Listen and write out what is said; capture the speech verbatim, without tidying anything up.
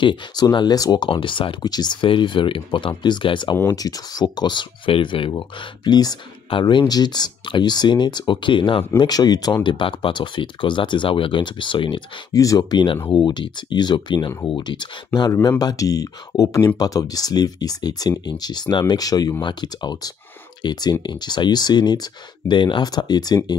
Okay, so now let's work on the side, which is very, very important. Please guys, I want you to focus very, very well. Please arrange it. Are you seeing it? Okay, now make sure you turn the back part of it, because that is how we are going to be sewing it. Use your pin and hold it. Use your pin and hold it. Now remember, the opening part of the sleeve is eighteen inches. Now make sure you mark it out, eighteen inches. Are you seeing it? Then after eighteen